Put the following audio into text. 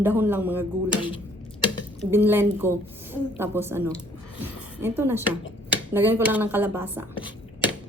Dahon lang mga gulay. Binlend ko. Tapos ano, ito na siya. Lagyan ko lang ng kalabasa.